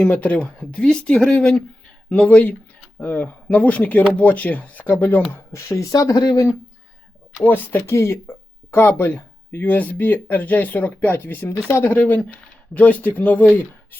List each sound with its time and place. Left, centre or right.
0.0 s speech: left
5.3 s speech: left
5.5 s speech: left
7.4 s speech: left
7.8 s speech: left